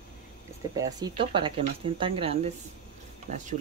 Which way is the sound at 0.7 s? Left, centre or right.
Centre.